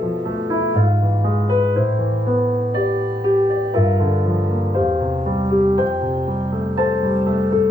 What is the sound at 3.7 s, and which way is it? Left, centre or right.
Music, centre.